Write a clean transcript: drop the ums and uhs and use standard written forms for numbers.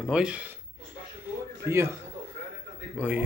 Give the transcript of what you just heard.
Nós. Pia. Banheiro.